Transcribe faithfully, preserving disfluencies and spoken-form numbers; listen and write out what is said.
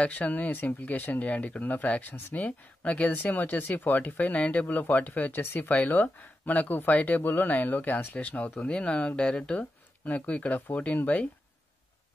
ఫ్రాక్షన్ని simplification చేయండి. ఇక్కడ ఉన్న ఫ్రాక్షన్స్ని మనకి ఎల్సిఎం వచ్చేసి forty five, nine టేబుల్లో ఫార్టీ ఫైవ్ వచ్చేసి ఫైవ్లో, మనకు ఫైవ్ టేబుల్లో నైన్లో క్యాన్సిలేషన్ అవుతుంది. నాకు డైరెక్ట్ మనకు ఇక్కడ ఫోర్టీన్ బై.